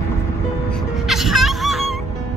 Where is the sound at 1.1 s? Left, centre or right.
Centre.